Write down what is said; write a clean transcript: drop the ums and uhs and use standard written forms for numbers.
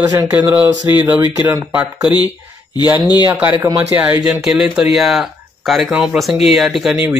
मार्गदर्शन केंद्र श्री रवी किरण पाटकरी यांनी या कार्यक्रमाचे आयोजन केले. तर या कार्यक्रमाप्रसंगी या ठिकाणी.